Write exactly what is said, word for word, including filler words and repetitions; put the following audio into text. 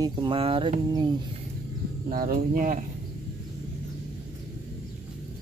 Kemarin nih naruhnya.